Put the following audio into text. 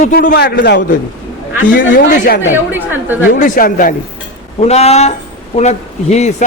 तुडू माझ्याकडे धावत होती ती. एवढी शांत आली. एवढी शांत झाली. एवढी शांत आली. पुन्हा पुन्हा ही.